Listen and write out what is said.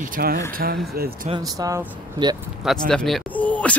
There's turnstiles. Yeah, that's definitely it. Oh, it's